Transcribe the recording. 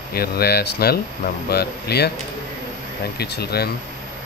Irrational number. Clear? Thank you, children.